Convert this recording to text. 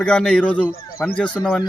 ఈరోజు పనిచేస్తున్నామని.